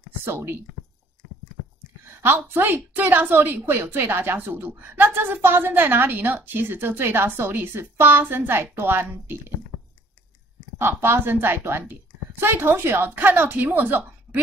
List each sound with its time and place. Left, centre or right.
0.2 s a woman's voice: right
2.0 s a woman's voice: right
10.8 s a woman's voice: right